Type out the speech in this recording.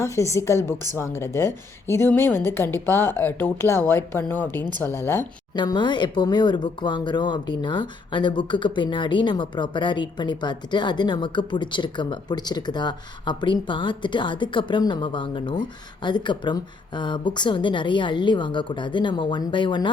Physical books வாங்குறது. இதுவுமே வந்து கண்டிப்பாக டோட்டலாக அவாய்ட் பண்ணும் அப்படின்னு சொல்லலை. நம்ம எப்போவுமே ஒரு புக் வாங்குகிறோம் அப்படின்னா அந்த புக்குக்கு பின்னாடி நம்ம ப்ராப்பராக ரீட் பண்ணி பார்த்துட்டு அது நமக்கு பிடிச்சிருக்குதா அப்படின்னு பார்த்துட்டு அதுக்கப்புறம் நம்ம வாங்கணும். அதுக்கப்புறம் புக்ஸை வந்து நிறைய அள்ளி வாங்கக்கூடாது. நம்ம ஒன் பை ஒன்னாக.